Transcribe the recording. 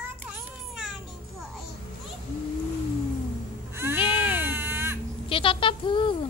Nggih. Ditata, Bu.